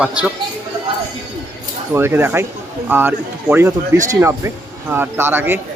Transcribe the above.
পাচ্ছ, তোমাদেরকে দেখাই। আর একটু পরেই হয়তো বৃষ্টি নামবে, আর তার আগে।